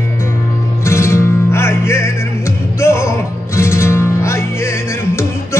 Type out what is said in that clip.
Ahí en el mundo, ahí en el mundo.